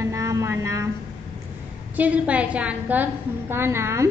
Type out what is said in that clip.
ना माना। चित्र पहचान कर उनका नाम।